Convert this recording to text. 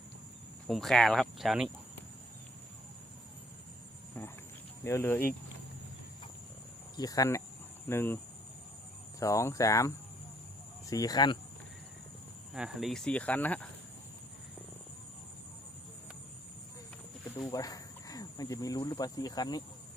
คุ้มค่าแล้วครับเช้านี้ เดี๋ยวเหลืออีก กี่คันเนี่ยหนึ่ง สอง สาม สี่คัน เหลืออีกสี่คันนะฮะ ไปดูก่อน มันจะมีลุ้นหรือเปล่าสี่คันนี้